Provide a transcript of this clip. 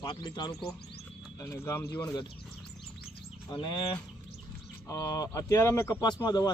પાટડી તાલુકો અને ગામ જીવણગઢ. અને અત્યારે અમે કપાસમાં દવા